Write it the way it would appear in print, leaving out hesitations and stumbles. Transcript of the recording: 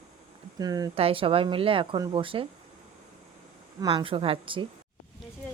তাই সবাই মিলে এখন বসে মাংস খাচ্ছি।